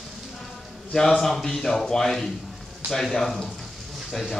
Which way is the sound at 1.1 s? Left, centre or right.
Centre.